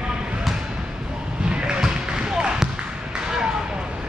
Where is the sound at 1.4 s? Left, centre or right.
Right.